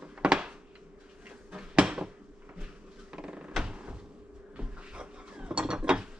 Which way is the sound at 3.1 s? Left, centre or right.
Centre.